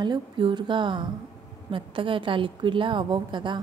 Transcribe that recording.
ప్యూర్గా మెత్తగా ఇట్లా లిక్విడ్లా అవ్వవు కదా.